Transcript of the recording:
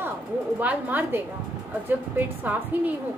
वो उबाल मार देगा। और जब पेट साफ ही नहीं होगा।